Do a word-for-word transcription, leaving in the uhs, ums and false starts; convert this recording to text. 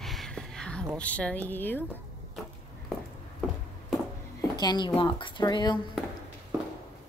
I will show you. Again, you walk through.